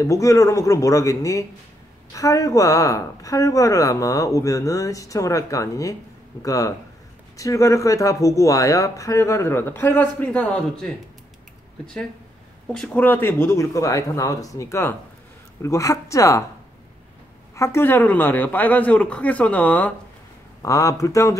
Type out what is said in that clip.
목요일에 오면 그럼 뭐라겠니? 8과를 아마 오면은 시청을 할 거 아니니? 그러니까 7과를까지 다 보고 와야 8과를 들어간다. 8과 스프링 다 나와줬지? 그치? 혹시 코로나 때문에 못 오고 이럴까봐 아예 다 나와줬으니까. 그리고 학교 자료를 말해요. 빨간색으로 크게 써놔. 아, 불당.